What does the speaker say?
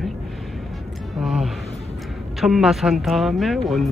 천마산 다음에